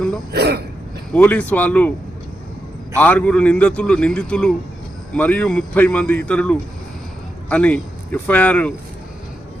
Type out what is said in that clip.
Police వాళ్ళు 6 నిందితులు మరియు 30 మంది ఇతరులు అని ఎఫ్ఐఆర్.